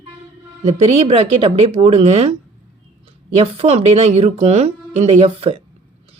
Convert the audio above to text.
இந்த பெரிய ப்ராக்கெட் அப்படியே போடுங்க. எஃப்பும் அப்படியே தான் இருக்கும். இந்த எஃப்.